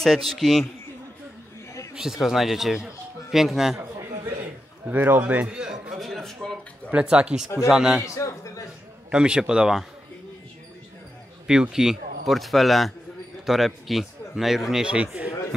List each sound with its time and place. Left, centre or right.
0.0 s a man's voice: centre
2.0 s speech: centre
4.8 s a man's voice: right
5.6 s a sound: centre
6.0 s a sound: centre
6.9 s speech: centre
8.0 s a sound: left
9.1 s speech: centre
11.7 s a man's voice: centre